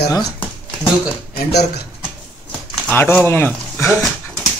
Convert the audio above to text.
ಹಾಂ. ಎಂಟಾರ್ಕ. ಆಟೋ ಬಂದನ.